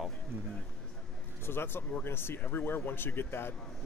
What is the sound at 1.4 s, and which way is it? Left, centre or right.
Speech, left.